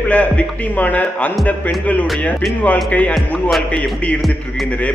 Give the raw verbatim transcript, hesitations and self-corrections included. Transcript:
விக்டிமான அந்த பெண்களுடைய பின் வாழ்க்கை அண்ட் முன் வாழ்க்கை எப்படி இருந்துட்டு இருக்கு இந்த ரேப்.